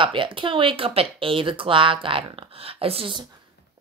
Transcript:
Up yet? Can we wake up at 8 o'clock? I don't know. It's just.